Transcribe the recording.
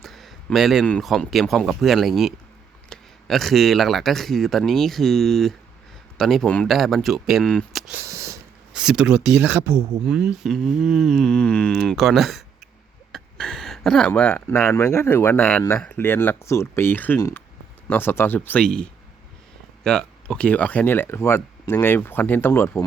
ไม่เล่นคอมเกมคอมกับเพื่อนอะไรอย่างนี้ ก็คือหลักๆก็คือตอนนี้ผมได้บรรจุเป็น10ตำรวจตรีแล้วครับผมก็นะ ถ้าถามว่านานไหมก็ถือว่านานนะ เรียนหลักสูตรปีครึ่งนสต14ก็โอเค เอาแค่นี้แหละ เพราะว่ายังไงคอนเทนต์ตำรวจผม